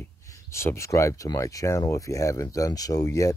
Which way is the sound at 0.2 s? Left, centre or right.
Left.